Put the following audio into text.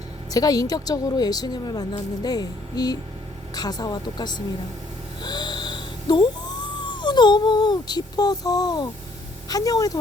제가 인격적으로 예수님을 만났는데 이 가사와 똑같습니다. 너무너무 기뻐서 한 영혼이.